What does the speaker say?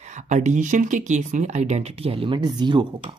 Addition के case में identity element 0 होगा।